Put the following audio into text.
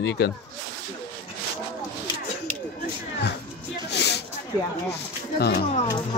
一根。嗯。